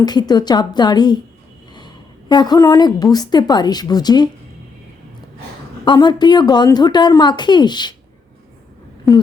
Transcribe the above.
কাঙ্ক্ষিত চাপদাড়ি, এখন অনেক বুঝতে পারিস বুঝি। আমার প্রিয় গন্ধটার মাখিস।